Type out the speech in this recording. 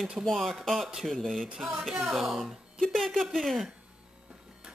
To walk. Oh, too late. He's getting down. Get back up there.